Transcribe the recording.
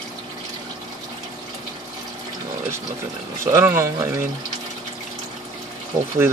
No, there's nothing in there. So I don't know. I mean, hopefully.